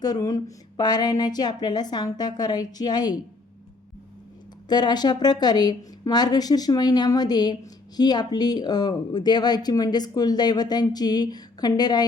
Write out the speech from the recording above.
करून पारायणाची आपल्याला सांगता करायची आहे. तर अशा प्रकारे मार्गशीर्ष महिन्यामध्ये ही आपली देवाची म्हणजेच कुलदैवतांची खंडेराय.